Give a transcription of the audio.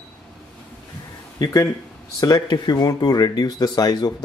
You can select if you want to reduce the size of